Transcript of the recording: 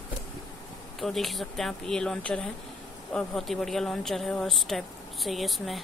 तो देख सकते हैं आप, ये लॉन्चर है और बहुत ही बढ़िया लॉन्चर है और इस टाइप से ये इसमें।